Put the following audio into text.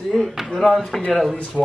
See, good arms can get at least one.